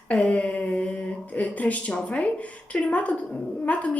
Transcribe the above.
treściowej, czyli ma to